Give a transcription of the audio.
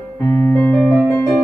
(no speech)